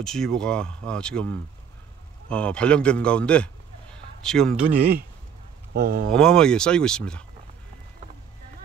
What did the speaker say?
주의보가 지금 발령된 가운데 지금 눈이 어마어마하게 쌓이고 있습니다.